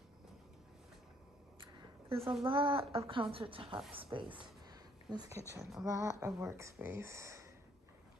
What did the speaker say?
There's a lot of countertop space in this kitchen, a lot of workspace.